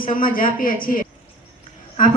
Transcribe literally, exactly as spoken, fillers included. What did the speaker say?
સમજ આપીએ છીએ.